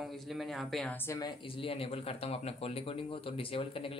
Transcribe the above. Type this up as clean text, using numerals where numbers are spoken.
इसलिए मैंने यहाँ से मैं इजीली अनेबल करता हूँ अपना कॉल रिकॉर्डिंग को। तो डिसेबल करने के लिए।